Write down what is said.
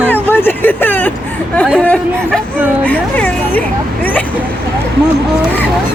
Ayaklarını uzat böyle. Ama buraları.